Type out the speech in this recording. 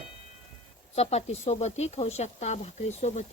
चपाती सोबतही खाऊ शकता, भाकरी सोबत.